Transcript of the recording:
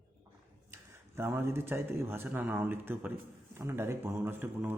তা আমরা যদি চাই তো এই ভাষাটা নাও লিখতেও পারি, আমরা ডাইরেক্ট ভগ্নাংশটি পূর্ণবর্গ।